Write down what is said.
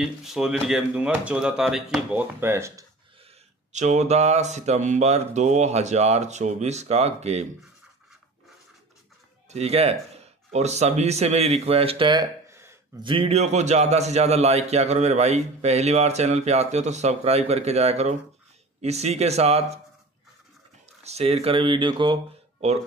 Solid game दूंगा 14 तारीख की, बहुत बेस्ट। 14 सितंबर 2024 का गेम, ठीक है। और सभी से मेरी रिक्वेस्ट है, वीडियो को ज़्यादा से ज़्यादा लाइक किया करो मेरे भाई। पहली बार चैनल पे आते हो तो सब्सक्राइब करके जाया करो। इसी के साथ शेयर करें वीडियो को और।